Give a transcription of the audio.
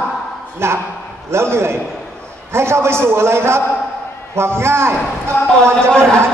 หนักแล้วเหนื่อย ให้เข้าไปสู่อะไรครับ ความง่ายก่อนจะบริหาร